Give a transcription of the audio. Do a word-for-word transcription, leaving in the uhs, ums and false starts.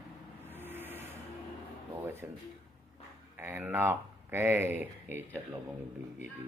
Pokoknya enak, oke, icat lobang biji.